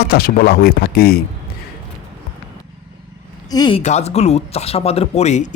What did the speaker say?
চাষ বলা হয়ে থাকে। এই গাছগুলো চাষাবাদের পরে।